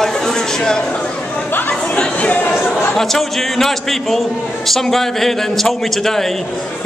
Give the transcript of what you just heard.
I told you, nice people. Some guy over here then told me today.